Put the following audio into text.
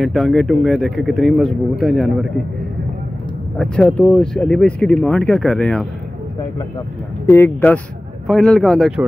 टांगे टूंगे देखे कितनी मजबूत हैं जानवर की। अच्छा तो अली भाई इसकी डिमांड क्या कर रहे हैं आप? 1,10,000। 1.10 फाइनल कहाँ तक छोड़?